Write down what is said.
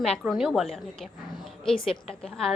ম্যাক্রোনিও বলে অনেকে এই শেপটাকে। আর